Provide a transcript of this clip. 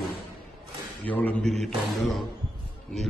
Yow la mbir yi tombé la nii.